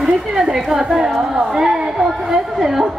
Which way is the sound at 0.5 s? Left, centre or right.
Centre.